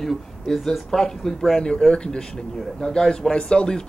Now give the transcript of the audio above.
You is this practically brand new air conditioning unit. Now guys, when I sell these